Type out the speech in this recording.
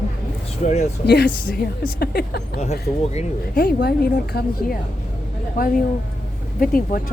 Straight outside. Yes. I don't have to walk anywhere. Hey, why we not come here? Why we waiting for?